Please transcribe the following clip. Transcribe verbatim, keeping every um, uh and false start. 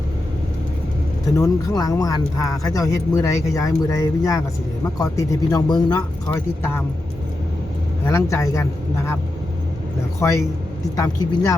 ถนนข้างหลังมาหันทาเขาเจ้าเฮ็ดมือใดขยายมือใดวิญญาก็สิได้มาเกาะติดให้พี่น้องเบิ่งเนาะคอยติดตาม ให้กำลังใจกันนะครับ แล้วคอยติดตามคลิปวิญญา